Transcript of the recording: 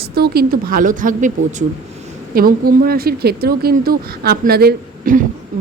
কিন্তু ভালো থাকবে প্রচুর। এবং কুম্ভ রাশির ক্ষেত্রেও কিন্তু আপনাদের।